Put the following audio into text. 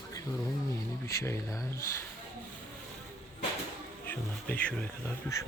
Bakıyorum yeni bir şeyler. Şunlar 5 euroya kadar düşmüş.